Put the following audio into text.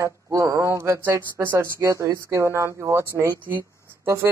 Websites पे search किया तो इसके नाम की वॉच नहीं थी। तो फिर।